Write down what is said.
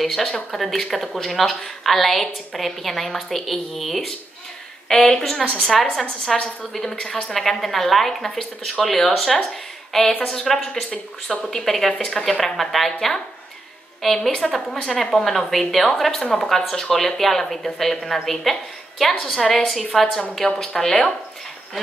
Σας. Έχω καταντήσει κατακουζινός, αλλά έτσι πρέπει για να είμαστε υγιείς. Ελπίζω να σας άρεσε. Αν σας άρεσε αυτό το βίντεο, μην ξεχάσετε να κάνετε ένα like, να αφήσετε το σχόλιο σας. Θα σας γράψω και στο κουτί περιγραφής κάποια πραγματάκια. Εμείς θα τα πούμε σε ένα επόμενο βίντεο. Γράψτε μου από κάτω στα σχόλια τι άλλα βίντεο θέλετε να δείτε. Και αν σας αρέσει η φάτσα μου και όπως τα λέω,